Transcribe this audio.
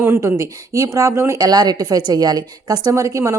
ఉంటుంది. ఈ ప్రాబ్లమ్ని ఎలా రెక్టిఫై చేయాలి? కస్టమర్కి మనం